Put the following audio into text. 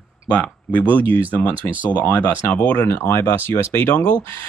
Well, we will use them once we install the iBus. Now, I've ordered an iBus USB dongle.